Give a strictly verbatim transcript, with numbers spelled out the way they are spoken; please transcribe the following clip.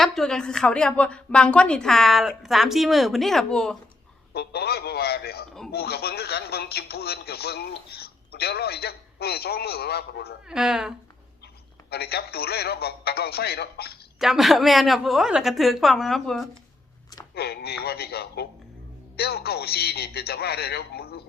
จับจูดกันคือเขาเรียกปูบางคนนี่ทาสามสี่มือพุ่นนี่ค่ะปู โอ้ยบ่ว่าเด้ปูก็เบิ่งคือกันเบิ่งคลิปผู้อื่นก็เบิ่งเดี๋ยวรออีกจักมื้อสองมื้อว่าพุ่นน่ะ เออ อันนี้จับตูดเลยเนาะบักบังไฟเนาะ จำแม่นค่ะปูโอ้ยแล้วก็ถือความนะครับปู เออนี่ว่านี่ก็หกเดี๋ยวเก้าสี่นี่เป็นตามาได้แล้วมือ